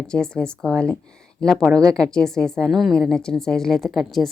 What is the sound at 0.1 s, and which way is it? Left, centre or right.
A woman's voice, centre.